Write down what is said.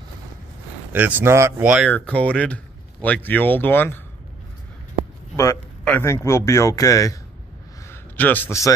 It's not wire coated like the old one, but I think we'll be okay just the same.